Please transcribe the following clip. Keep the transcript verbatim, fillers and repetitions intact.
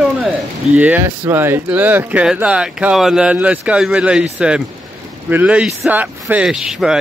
On it. Yes, mate. Look at that. Come on then. Let's go release him. Release that fish, mate.